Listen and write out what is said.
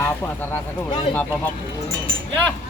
Apo, atarasa ko, wala yung mababa po. Yeah!